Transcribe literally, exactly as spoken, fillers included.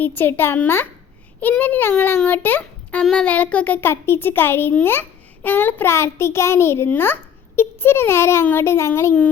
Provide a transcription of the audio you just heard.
കത്തിച്ചിട്ട് അമ്മ. എന്നിട്ട് ഞങ്ങളങ്ങോട്ട് അമ്മ വിളക്കൊക്കെ കത്തിച്ച് കഴിഞ്ഞ് ഞങ്ങൾ പ്രാർത്ഥിക്കാനിരുന്നു. ഇച്ചിരി നേരം അങ്ങോട്ട് ഞങ്ങൾ.